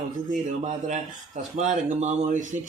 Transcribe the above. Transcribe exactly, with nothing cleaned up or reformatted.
ఉచితి మాత్ర తస్మారంగమామో.